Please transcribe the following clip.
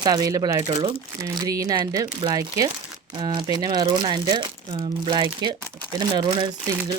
Available ആയിട്ടുള്ളൂ. Green and black, പിന്നെ maroon and black, പിന്നെ മെറൂൺ സിംഗിൾ.